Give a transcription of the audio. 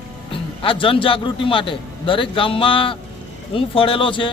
આ જનજાગૃતિ માટે દરેક ગામમાં હું ફરેલો છે.